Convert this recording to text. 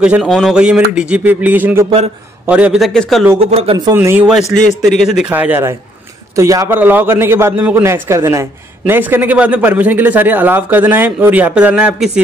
Location on हो गई है मेरी DGP application के ऊपर, और अभी तक इसका लोगो पूरा कंफर्म नहीं हुआ, इसलिए इस तरीके से दिखाया जा रहा है। तो यहाँ पर अलाउ करने के बाद में मेरे को नेक्स्ट कर देना है। नेक्स्ट करने के बाद में परमिशन के लिए सारे अलाउ कर देना है और यहाँ पे डालना है आपकी।